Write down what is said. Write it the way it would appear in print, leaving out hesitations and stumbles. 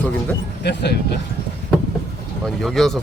저긴데? 됐어요, 일단. 아니 여기 와서.